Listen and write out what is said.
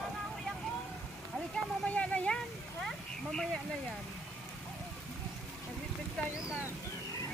Halika, mamaya na yan. Ha? Mamaya na yan. Magbitbit tayo na.